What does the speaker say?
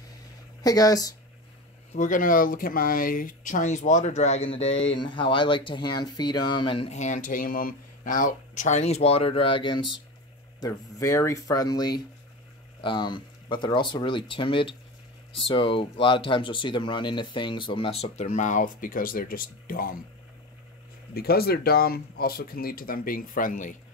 Hey guys, we're gonna look at my Chinese water dragon today and how I like to hand feed them and hand tame them. Now, Chinese water dragons, they're very friendly, but they're also really timid. So a lot of times you'll see them run into things, they'll mess up their mouth because they're just dumb. Because they're dumb, also can lead to them being friendly.